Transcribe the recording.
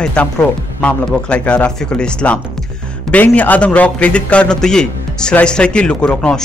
Tamphro mamla bo khlaika Rafiqul Islam. Bank ni adong rok credit card no tuiye srai srai ke lukurokno।